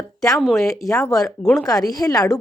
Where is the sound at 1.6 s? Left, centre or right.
Left.